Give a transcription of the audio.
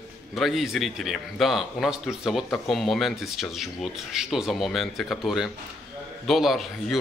Дорогие зрители, да, у нас в Турции вот в таком моменте сейчас живут. Что за моменты, которые доллар,